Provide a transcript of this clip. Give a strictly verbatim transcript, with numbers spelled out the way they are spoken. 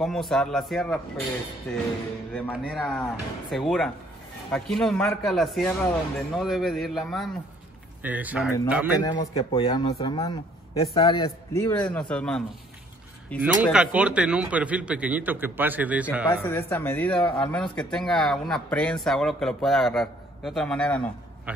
Cómo usar la sierra, pues, este, de manera segura. Aquí nos marca la sierra donde no debe de ir la mano. Donde no tenemos que apoyar nuestra mano. Esta área es libre de nuestras manos. Y nunca corten un perfil pequeñito que pase de esa... Que pase de esta medida, al menos que tenga una prensa o algo que lo pueda agarrar. De otra manera no.